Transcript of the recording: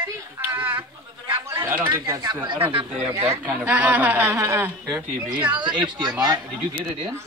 I don't think they have that kind of plug on that TV. It's HDMI. Did you get it in?